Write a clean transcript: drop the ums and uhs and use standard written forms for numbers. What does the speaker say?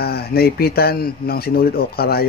Naipitan ng sinulid o karayom.